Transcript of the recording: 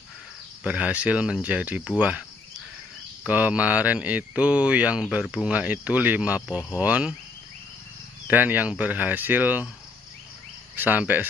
berhasil menjadi buah. Kemarin itu yang berbunga itu 5 pohon, dan yang berhasil sampai